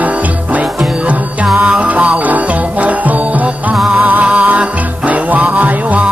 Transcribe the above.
ไม่จืดจางเศร้าโศกโศกา ไม่วายวา